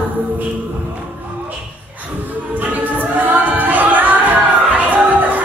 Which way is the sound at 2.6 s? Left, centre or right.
Right.